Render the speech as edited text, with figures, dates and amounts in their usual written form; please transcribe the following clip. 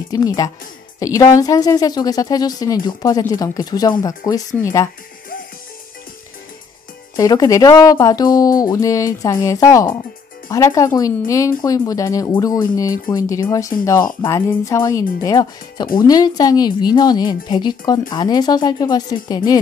뜹니다. 자, 이런 상승세 속에서 테조스는 6% 넘게 조정받고 있습니다. 자, 이렇게 내려봐도 오늘 장에서 하락하고 있는 코인보다는 오르고 있는 코인들이 훨씬 더 많은 상황이 있는데요. 자, 오늘 장의 위너는 100위권 안에서 살펴봤을 때는